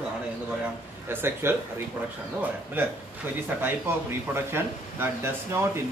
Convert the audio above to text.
ആണ് എന്ന് പറയാം, എസെക്ഷൽ റീപ്രൊഡക്ഷൻ എന്ന് പറയാം, അല്ലേ? So it is a type of reproduction that does not.